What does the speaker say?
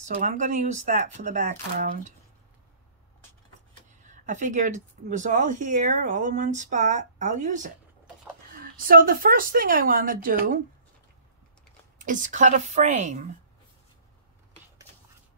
So I'm going to use that for the background. I figured it was all here, all in one spot. I'll use it. So the first thing I want to do is cut a frame.